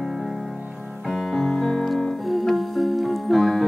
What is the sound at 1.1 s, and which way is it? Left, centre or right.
Music, centre.